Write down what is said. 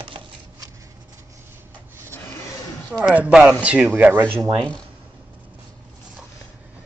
All right, bottom two, we got Reggie Wayne.